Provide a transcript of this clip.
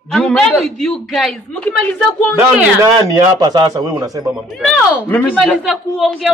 I'm done with you guys. Mkimaliza Done ni kuongea. nani hapa sasa? Wewe unasema mambo gani? No, mkimaliza kuongea.